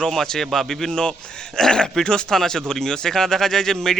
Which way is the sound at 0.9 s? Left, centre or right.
Left.